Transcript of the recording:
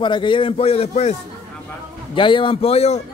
Para que lleven pollo después. ¿Ya llevan pollo?